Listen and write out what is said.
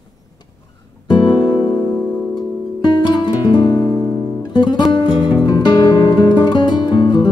(no speech)